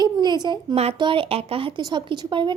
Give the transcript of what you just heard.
ভুলে যায়। মা তো আর একা হাতে সব কিছু পারবে।